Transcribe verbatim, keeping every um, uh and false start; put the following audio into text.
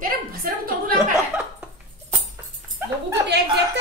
तेरे भसरे को तोड़ू लगता है। लोगों को देख देख।